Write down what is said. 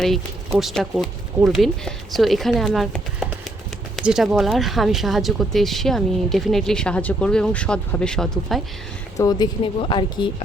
এই কোর্সটা করবেন। সো এখানে আমার যেটা বলার, আমি সাহায্য করতে এসেছি, আমি ডেফিনেটলি সাহায্য করবো এবং সৎভাবে, সৎ উপায়। তো দেখে নেব আর কি।